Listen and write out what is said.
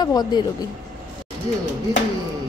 बहुत देर हो गई।